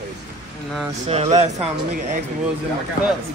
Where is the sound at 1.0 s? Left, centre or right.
Centre.